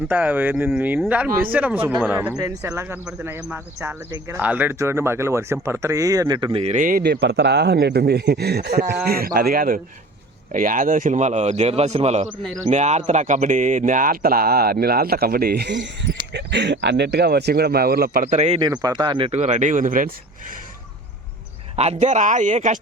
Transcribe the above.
అంతా ఇన్నాళ్ళు మిస్ అయినాం సుబ్బు మనం. ఫ్రెండ్స్ ఎలా కనపడుతున్నాయో మాకు చాలా దగ్గర. ఆల్రెడీ చూడండి, మాకెళ్ళి వర్షం పడతారే అన్నట్టుంది. రే నేను పడతారా అన్నట్టుంది. అది కాదు, యాదవ్ సినిమాలో, జగద్బాద్ సినిమాలో నేను ఆడతారా కబడ్డీ, నేను ఆడతారా, నేను ఆడతా కబడ్డీ అన్నట్టుగా వర్షం కూడా మా ఊర్లో పడతారే, నేను పడతా అన్నట్టుగా రెడీగా ఉంది ఫ్రెండ్స్. అంతేరా, ఏ కష్టం.